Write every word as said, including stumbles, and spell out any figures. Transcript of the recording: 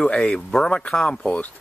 A vermicompost.